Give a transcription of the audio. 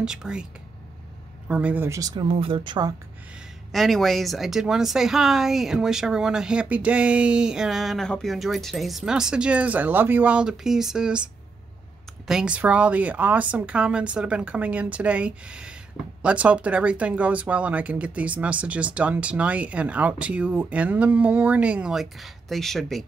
Lunch break. Or maybe they're just going to move their truck. Anyways, I did want to say hi and wish everyone a happy day. And I hope you enjoyed today's messages. I love you all to pieces. Thanks for all the awesome comments that have been coming in today. Let's hope that everything goes well and I can get these messages done tonight and out to you in the morning like they should be.